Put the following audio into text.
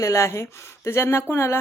आहे. तर ज्यांना कोणाला.